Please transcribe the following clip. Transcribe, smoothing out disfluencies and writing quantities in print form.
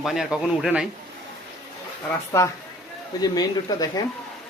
পানি আর কখনো উঠে নাই। রাস্তা ওই যে মেইন রোডটা দেখেন।